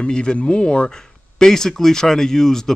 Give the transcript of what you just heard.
Even more, basically trying to use the